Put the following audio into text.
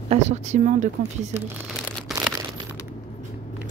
Assortiment de confiserie.